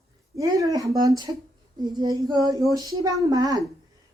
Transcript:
얘를 한번 이제 이거 요 씨방만.